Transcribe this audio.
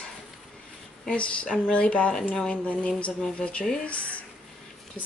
Guys, I'm really bad at knowing the names of my veggies. Just